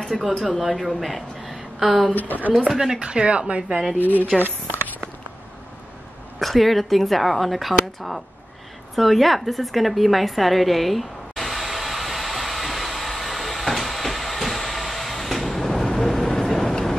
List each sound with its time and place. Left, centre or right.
0.4 s a woman's voice: centre
2.1 s speech: left
3.0 s speech: right
4.0 s speech: left
6.4 s speech: centre
8.9 s a sound: centre